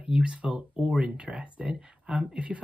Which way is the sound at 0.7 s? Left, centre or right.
Right.